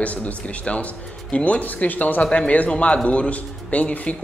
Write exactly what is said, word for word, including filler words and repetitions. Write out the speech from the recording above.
Dos cristãos, e muitos cristãos, até mesmo maduros, têm dificuldade.